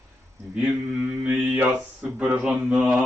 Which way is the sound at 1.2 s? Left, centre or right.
Right.